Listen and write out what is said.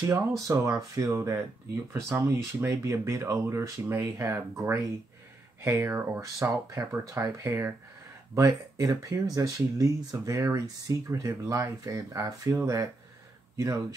She also, I feel that for some of you, she may be a bit older. She may have gray hair or salt pepper type hair, but it appears that she leads a very secretive life. And I feel that, you know,